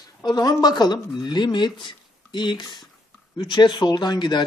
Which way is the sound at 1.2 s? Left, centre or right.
Left.